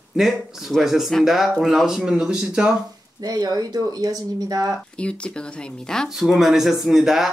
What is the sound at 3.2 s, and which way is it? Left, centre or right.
Speech, right.